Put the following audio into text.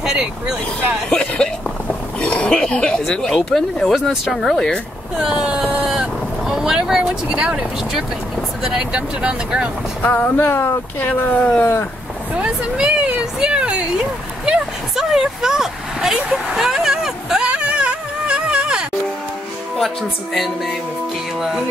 Headache really fast. Is it open? It wasn't that strong earlier. Whenever I went to get out, it was dripping, so then I dumped it on the ground. Oh no, Kayla! It wasn't me, it was you! Yeah, it's all your fault! Watching some anime with Kayla.